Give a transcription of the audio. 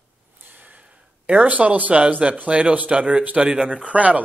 Aristotle says that Plato studied under Cratylus.